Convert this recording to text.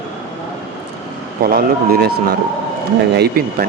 పొలాల్లో దున్నేస్తున్నారు. అది అయిపోయింది పని.